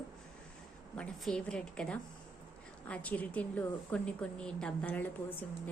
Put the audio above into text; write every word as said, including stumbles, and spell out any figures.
మన ఫేవరెట్ కదా. ఆ చిరుతిండ్లు కొన్ని కొన్ని డబ్బాలలో పోసి ఉండే.